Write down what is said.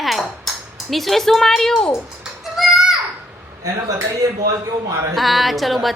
હાય, નિશુએ શું માર્યું? એને બતાવીએ બોલ કેવો મારે છે. હા, ચલો.